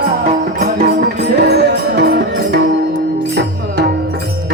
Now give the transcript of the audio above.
हरिमुखे.